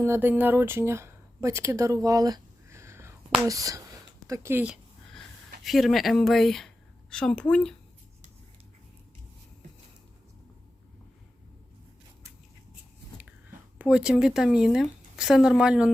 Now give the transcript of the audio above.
На день народження батьки дарували ось такий фірми Amway шампунь. Потім вітаміни. Все нормально.